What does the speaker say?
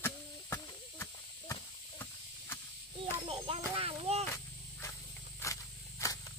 Kìa mẹ đang làm nha.